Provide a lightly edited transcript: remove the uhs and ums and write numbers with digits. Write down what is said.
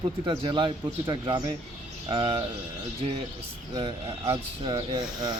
প্রতিটা জেলায়, প্রতিটা গ্রামে যে আজ।